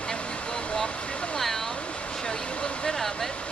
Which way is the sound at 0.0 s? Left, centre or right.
Left.